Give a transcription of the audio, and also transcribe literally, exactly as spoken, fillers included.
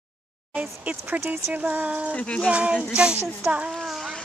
It's Producer Love. Yay, Junction Style.